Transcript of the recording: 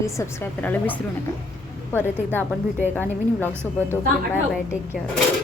Please subscribe करायला विसरू नका. परत एकदा आपण भेटूया एका नवीन व्लॉगसोबत. तोपर्यंत bye bye, take care.